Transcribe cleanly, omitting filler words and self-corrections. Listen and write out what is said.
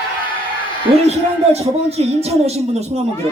우리 희랑별 저번 주 인천 오신 분들 손 한번 들어.